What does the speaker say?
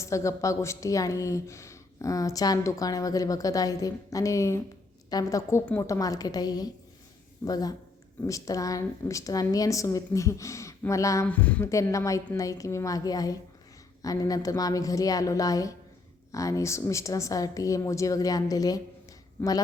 मस्त गप्पा गोष्टी आणि छान दुकाने वगैरे बघत आहे ते. आणि काय म्हणता, खूप मोठं मार्केट आहे हे. बघा, मिस्टरांनी आणि सुमितनी मला, त्यांना माहीत नाही की मी मागे आहे. आणि नंतर मग आम्ही घरी आलेलो आहे आणि मिस्टरांसाठी हे मोजे वगैरे आणलेले. मला.